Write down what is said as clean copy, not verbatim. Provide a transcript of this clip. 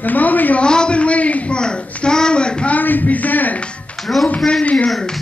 The moment you've all been waiting for, Starwood proudly presents an old friend of yours.